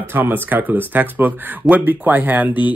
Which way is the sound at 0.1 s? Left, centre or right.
Right.